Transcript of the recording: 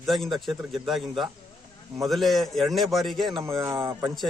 ಕ್ಷೇತ್ರ ಗೆದ್ದಾಗಿಂದ ಮೊದಲೇ ಎರಡನೇ ಬಾರಿಗೆ ನಮ್ಮ ಪಂಚಾಯತ್.